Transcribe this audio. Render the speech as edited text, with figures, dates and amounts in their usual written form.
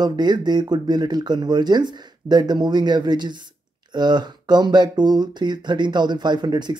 Of days there could be a little convergence that the moving averages come back to 13,500,